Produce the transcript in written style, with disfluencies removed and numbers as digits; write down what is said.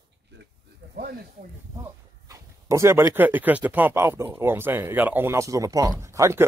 The button is for your pump. I'm saying, but it cuts the pump off though. What I'm saying, it got an on and off switch on the pump. I can cut.